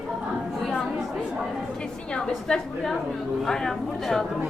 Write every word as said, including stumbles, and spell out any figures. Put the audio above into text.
Bu yanlış değil mi? Kesin yanlış. Beşiktaş burada yazmıyordu. Aynen, burada yazdım.